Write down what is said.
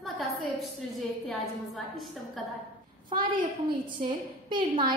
Makas ve yapıştırıcıya ihtiyacımız var. İşte bu kadar. Fare yapımı için bir